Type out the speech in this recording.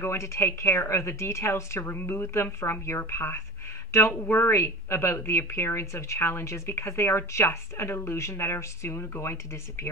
Going to take care of the details to remove them from your path. Don't worry about the appearance of challenges because they are just an illusion that are soon going to disappear.